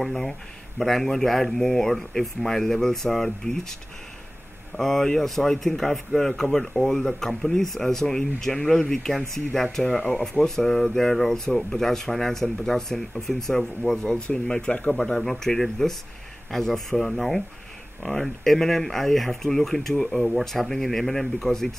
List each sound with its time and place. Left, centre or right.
0.0 s speech: centre
4.7 s speech: centre
14.9 s speech: centre